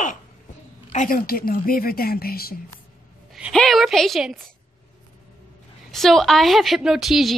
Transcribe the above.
I don't get no beaver dam patients. Hey, we're patients. So I have HypnoTG.